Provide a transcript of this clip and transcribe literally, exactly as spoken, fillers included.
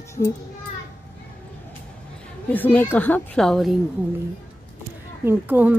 इसमें कहाँ फ्लावरिंग होंगी। इनको हम।